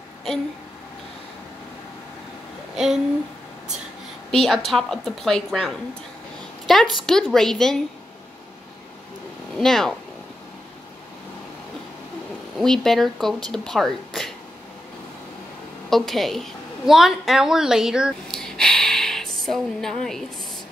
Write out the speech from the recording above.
And be atop of the playground. That's good, Raven. Now, we better go to the park. Okay. 1 hour later. So nice.